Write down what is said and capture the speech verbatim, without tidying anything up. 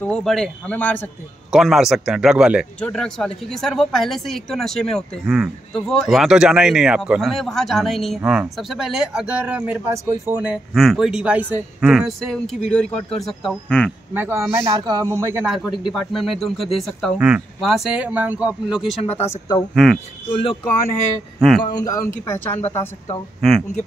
तो वो बड़े हमें मार सकते हैं। कौन मार सकते हैं? ड्रग वाले? जो ड्रग्स वाले, क्योंकि सर वो पहले से एक तो नशे में होते हैं, तो वो वहाँ तो जाना ही नहीं है आपको ना। हमें वहाँ जाना ही नहीं है। हाँ। सबसे पहले अगर मेरे पास कोई फोन है, कोई डिवाइस है, तो मैं उससे उनकी वीडियो रिकॉर्ड कर सकता हूँ। मैं मैं नार्को मुंबई के नारकोटिक डिपार्टमेंट में तो उनको दे सकता हूँ। वहाँ से मैं उनको अपनी लोकेशन बता सकता हूँ, तो उन लोग कौन है, कौन, उन, उनकी पहचान बता सकता हूँ, उनके।